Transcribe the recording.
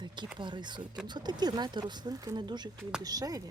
Такі парисольки. Ну, це такі, знаєте, рослинки не дуже то й дешеві.